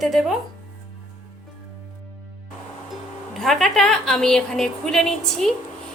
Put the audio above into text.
দেব। ঢাকাটা আমি এখানে খুলে নিচ্ছি।